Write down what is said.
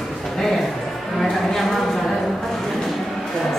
Đây này, anh em.